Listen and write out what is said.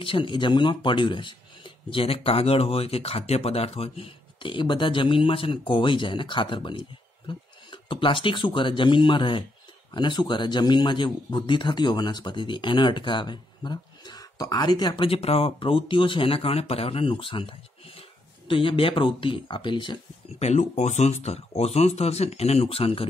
છે ને એ જમીનમાં પડ્યું રહેશે. જ્યારે કાગળ હોય કે ખાદ્ય પદાર્થ હોય તો એ બધા જમીનમાં છે ને કોવાઈ જાય અને ખાતર બની જાય. બરાબર? તો પ્લાસ્ટિક શું કરે? જમીનમાં રહે અને શું કરે? જમીનમાં જે વૃદ્ધિ થતી હોય વનસ્પતિથી એને અટકાવે. બરાબર? તો આ રીતે આપણે જે પ્રવૃત્તિઓ છે એના કારણે પર્યાવરણને નુકસાન થાય છે. તો અહીંયા બે પ્રવૃત્તિ આપેલી છે. પહેલું ઓઝોન સ્તર. ઓઝોન સ્તર છે ને એને નુકસાન કર્યું.